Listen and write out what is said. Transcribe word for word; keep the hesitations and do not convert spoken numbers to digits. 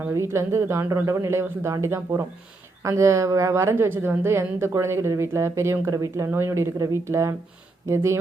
நம்ம வீட்டிலேருந்து தாண்டுறோன்றப்ப நிலைவாசல் தாண்டி தான் போகிறோம். அந்த வரைஞ்சி வச்சது வந்து எந்த குழந்தைகள் இருக்கிற வீட்டில், பெரியவங்க இருக்கிற வீட்டில், நோய் நொடி இருக்கிற வீட்டில் எதையும்.